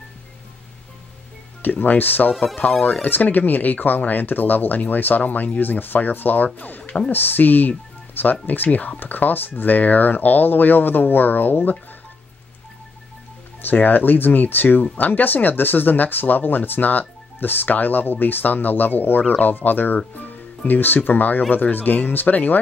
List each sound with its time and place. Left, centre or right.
1.6 s speech: left
13.6 s speech: left